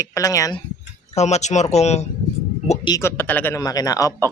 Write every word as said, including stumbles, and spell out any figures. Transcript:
Pa lang yan. How much more kung bu- ikot pa talaga ng makina. Off, okay.